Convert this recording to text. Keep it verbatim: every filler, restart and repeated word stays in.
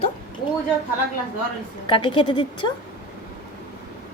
ও যা থালা গ্লাস ধর হইছে। কাকে খেতে দিচ্ছ?